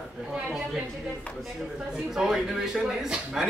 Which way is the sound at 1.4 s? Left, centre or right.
Centre.